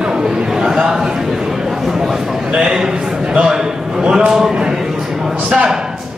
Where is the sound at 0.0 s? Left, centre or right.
Centre.